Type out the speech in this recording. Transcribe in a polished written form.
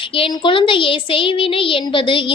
என் குழந்தையே, செய்வினை என்பது.